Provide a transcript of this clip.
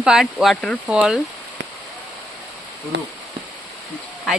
Part waterfall.